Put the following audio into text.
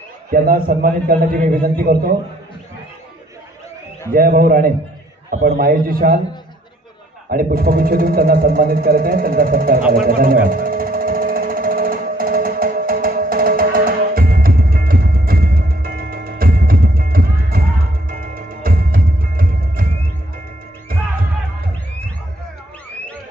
त्यांना सन्मानित करण्याची मी विनंती करतो. जयभाऊ राणे, आपण मायेची शाल आणि पुष्पगुच्छ देऊन त्यांना सन्मानित करायचं आहे, त्यांचा सत्कार करायचा आहे. धन्यवाद.